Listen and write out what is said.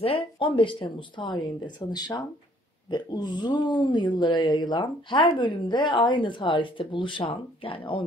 15 Temmuz tarihinde tanışan ve uzun yıllara yayılan, her bölümde aynı tarihte buluşan, yani